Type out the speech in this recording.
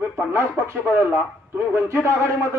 तुम्ही 50 पक्ष बदलला, तुम्ही वंचित आघाडीमध्ये.